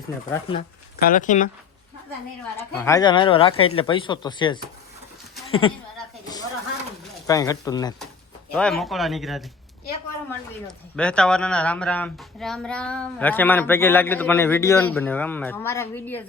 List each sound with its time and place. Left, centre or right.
0.3 s speech: centre
2.6 s speech: centre
7.3 s speech: centre
8.5 s speech: centre
10.7 s speech: centre